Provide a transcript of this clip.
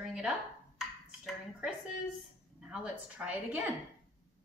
Stirring it up, stirring Chris's. Now let's try it again.